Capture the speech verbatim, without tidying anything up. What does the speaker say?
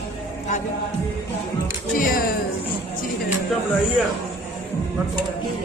Cheers, cheers. बनाई है।